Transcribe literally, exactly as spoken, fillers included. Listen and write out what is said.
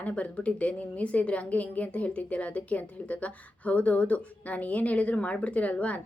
ನಾನೇ ಬರೆದ್ಬಿಟ್ಟಿದ್ದೆ, ನೀನು ಮೀಸೆ ಇದ್ರೆ ಹಂಗೆ ಹಿಂಗೆ ಅಂತ ಹೇಳ್ತಿದ್ಯಲ್ಲ ಅದಕ್ಕೆ ಅಂತ ಹೇಳಿದಾಗ, ಹೌದು ಹೌದು, ನಾನು ಏನು ಹೇಳಿದ್ರು ಮಾಡ್ಬಿಡ್ತೀರಲ್ವಾ.